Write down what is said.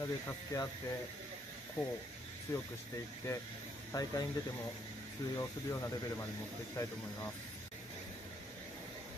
なで助け合って、個を強くしていって、大会に出ても通用するようなレベルまで持っていきたいと思います。